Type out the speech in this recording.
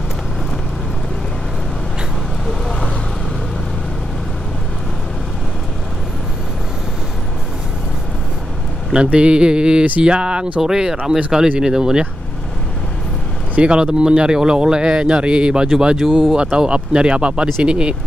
Nanti siang, sore ramai sekali sini teman-teman ya. Sini kalau teman-teman nyari oleh-oleh, nyari baju-baju atau nyari apa-apa di sini.